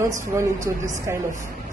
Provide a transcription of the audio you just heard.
Don't run into this kind of.